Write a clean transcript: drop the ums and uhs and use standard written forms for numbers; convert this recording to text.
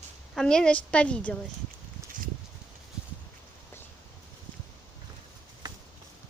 А мне, значит, повиделось.